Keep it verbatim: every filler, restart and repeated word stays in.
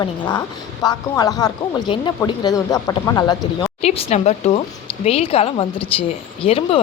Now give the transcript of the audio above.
பண்ணிங்கன்னா பார்க்கவும் அழகாக இருக்கும். உங்களுக்கு என்ன பொடிங்கிறது வந்து அப்பட்டமாக நல்லா தெரியும். Tips number two, வெயில் காலம் வந்துருச்சு, எறும்பு.